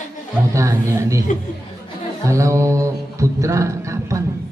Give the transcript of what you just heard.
Mau tanya nih, kalau putra kapan?